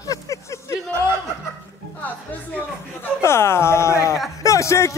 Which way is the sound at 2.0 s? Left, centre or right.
Left.